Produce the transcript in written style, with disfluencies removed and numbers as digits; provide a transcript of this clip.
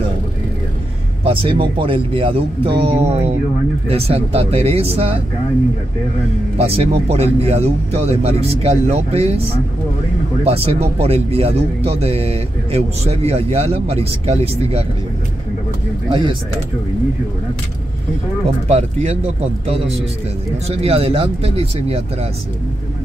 Pasemos por el viaducto de Santa Teresa, pasemos por el viaducto de Mariscal López, pasemos por el viaducto de Eusebio Ayala, Mariscal Estigarribia. Ahí está. Compartiendo con todos ustedes. No se me adelanten ni se me atrasen.